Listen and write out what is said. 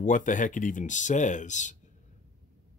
What the heck it even says.